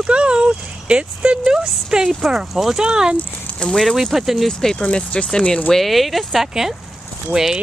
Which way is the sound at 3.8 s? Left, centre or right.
Centre.